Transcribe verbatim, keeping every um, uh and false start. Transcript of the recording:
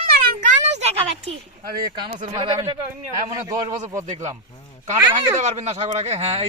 কানুস দেখা পাচ্ছি। আরে কানসের মাছ আমি হ্যাঁ মনে হয় দশ বছর পর দেখলাম। কাঁটা ভাঙতে পারবেন না সাগর আগে। হ্যাঁ।